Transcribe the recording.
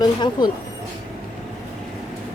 บิ่งทางพุ่น